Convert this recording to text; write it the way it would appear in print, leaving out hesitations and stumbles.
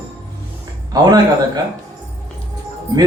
అవునా కదక్క? మీరు?